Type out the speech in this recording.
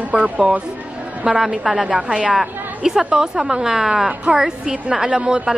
Purpose. Marami talaga. Kaya, isa to sa mga car seat na alam mo talaga.